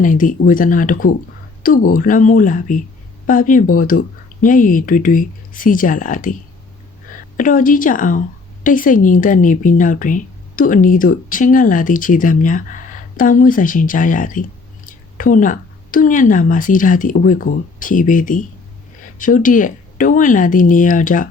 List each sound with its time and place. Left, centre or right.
0.0 s a woman's voice: left
7.3 s a woman's voice: left